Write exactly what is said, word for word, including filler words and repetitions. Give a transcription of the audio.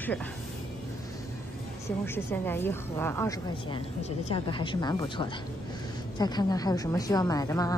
是，西红柿现在一盒二十块钱，我觉得价格还是蛮不错的。再看看还有什么需要买的吗？